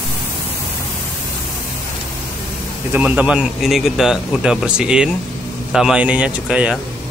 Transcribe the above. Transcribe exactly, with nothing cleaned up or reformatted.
Ini teman-teman, ini kita udah bersihin sama ininya juga ya.